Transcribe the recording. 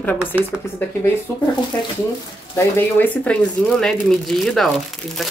Pra vocês, porque esse daqui veio super completinho. Daí veio esse trenzinho, né, de medida, ó. Esse daqui.